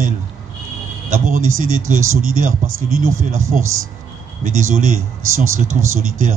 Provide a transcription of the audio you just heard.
D'abord, on essaie d'être solidaire parce que l'union fait la force. Mais désolé, si on se retrouve solitaire.